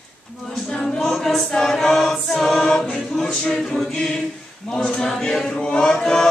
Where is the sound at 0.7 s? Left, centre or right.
Centre.